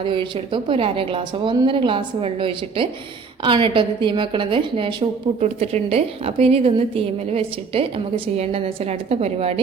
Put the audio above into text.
ഒഴിച്ചെടുത്തു. അപ്പോൾ ഒരു അര ഗ്ലാസ്, അപ്പോൾ 1.5 ഗ്ലാസ് വെള്ളം ഒഴിച്ചിട്ട് ആണ് കേട്ടോ ഇത് തീമക്കണത്. ലേശം ഉപ്പ് ഇട്ട് കൊടുത്തിട്ടുണ്ട്. അപ്പോൾ ഇനി ഇതൊന്ന് തീമൽ വെച്ചിട്ട് നമുക്ക് ചെയ്യേണ്ടതെന്ന് വെച്ചാൽ അടുത്ത പരിപാടി.